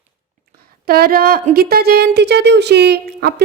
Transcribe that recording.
तर गीता जयंतीच्या दिवशी आपल्या.